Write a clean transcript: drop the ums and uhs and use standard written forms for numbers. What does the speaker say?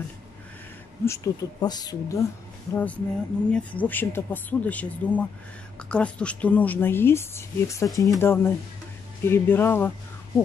Ну что тут, посуда разная. Ну, у меня, в общем-то, посуда сейчас дома как раз то, что нужно, есть. Я, кстати, недавно перебирала. О,